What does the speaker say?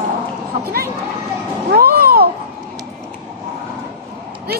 How can I? Bro!